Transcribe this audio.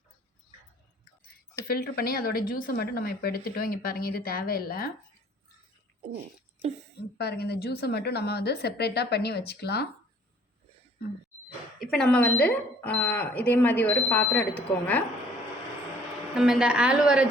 Filter பண்ணி அதோட ஜூஸை மட்டும் நம்ம இப்போ எடுத்துட்டோம். இங்கே பாருங்கள், இது தேவையில்லை. பாருங்கள், இந்த ஜூஸை மட்டும் நம்ம வந்து செப்ரேட்டாக பண்ணி வச்சுக்கலாம். இப்போ நம்ம வந்து இதே மாதிரி ஒரு பாத்திரம் எடுத்துக்கோங்க. நம்ம இந்த ஆலோவேரா.